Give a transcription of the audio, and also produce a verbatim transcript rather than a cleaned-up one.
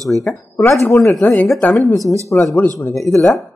பண்ணியிருக்கேன். லாஜிக் போர்டுன்னு எடுத்தா எங்கள் Tamil music mix logic board use பண்ணியிருக்கேன். இதில்.